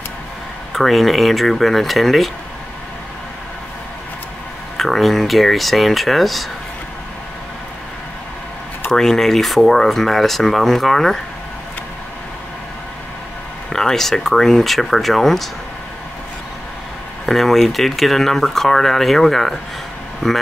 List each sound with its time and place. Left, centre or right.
0.7 s speech: centre
4.7 s speech: centre
8.9 s speech: centre
13.7 s speech: centre
17.3 s speech: centre